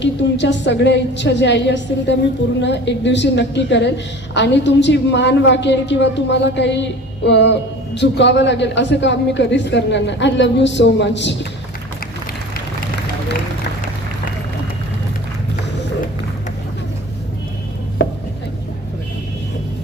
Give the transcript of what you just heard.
की तुमच्या सगळ्या इच्छा ज्याही असतील त्या मी पूर्ण एक दिवशी नक्की करेल आणि तुमची मान वाकेल किंवा तुम्हाला काही झुकावं लागेल असं काम मी कधीच करणार नाही. I love you so much.